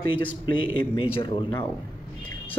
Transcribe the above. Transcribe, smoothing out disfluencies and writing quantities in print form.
Pages play a major role now. So